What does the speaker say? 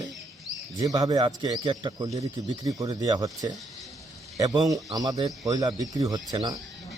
যেভাবে আজকে এক একটা কলিয়ারিকে বিক্রি করে দেওয়া হচ্ছে এবং আমাদের কয়লা বিক্রি হচ্ছে না।